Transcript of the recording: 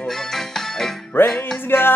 I praise God.